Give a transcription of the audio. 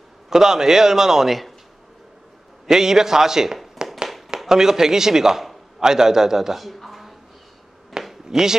그 다음에 얘 얼마 나오니? 얘 240. 그럼 이거 120이가. 아니다. 20.